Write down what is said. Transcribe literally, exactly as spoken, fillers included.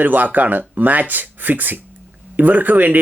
ഒരു വാക്കാണ് match fixing. ഇവർക്ക് വേണ്ടി.